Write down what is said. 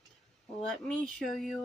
Let me show you